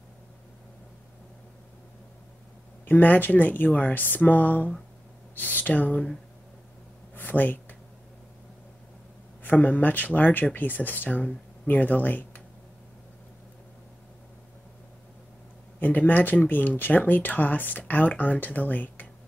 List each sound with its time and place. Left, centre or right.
2.9 s speech: left
7.2 s a sound: left
9.4 s speech: left
15.8 s speech: left